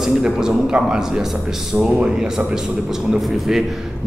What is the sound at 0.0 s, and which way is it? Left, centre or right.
A man's voice, centre.